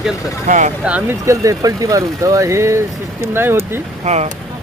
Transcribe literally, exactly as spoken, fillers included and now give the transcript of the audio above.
केलं. हा. तर आम्हीच केलं ते पलटी मारून, तेव्हा हे सिस्टीम नाही होती. हा.